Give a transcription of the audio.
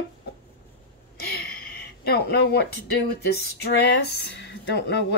Don't know what to do with this stress. Don't know what